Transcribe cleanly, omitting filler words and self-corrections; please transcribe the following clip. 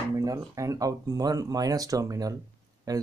Terminal and out minus terminal.